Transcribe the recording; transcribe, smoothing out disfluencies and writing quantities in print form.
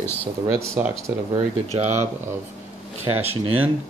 So the Red Sox did a very good job of cashing in.